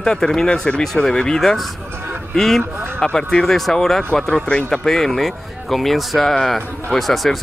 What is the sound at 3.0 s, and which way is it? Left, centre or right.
Speech, centre.